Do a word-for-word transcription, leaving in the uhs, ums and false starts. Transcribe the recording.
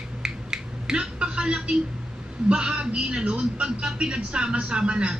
Napakalaking bahagi na noon pagka pinagsama-sama natin.